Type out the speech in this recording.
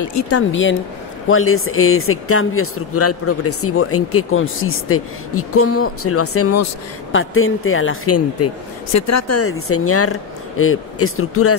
Y también cuál es ese cambio estructural progresivo, en qué consiste y cómo se lo hacemos patente a la gente. Se trata de diseñar estructuras.